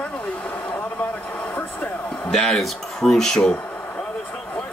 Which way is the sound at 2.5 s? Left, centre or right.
Centre.